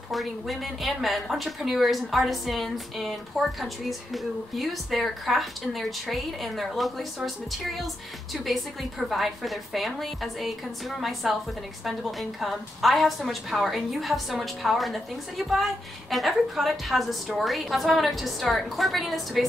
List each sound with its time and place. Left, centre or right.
0.1 s a woman's voice: centre